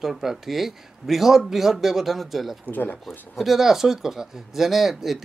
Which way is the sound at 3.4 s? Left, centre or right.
Centre.